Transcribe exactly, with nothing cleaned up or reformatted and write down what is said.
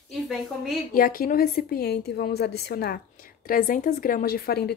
E vem comigo! E aqui no recipiente vamos adicionar trezentas gramas de farinha de